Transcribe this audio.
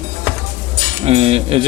এই যে।